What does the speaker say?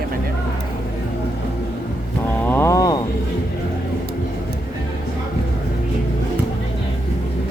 อ๋อ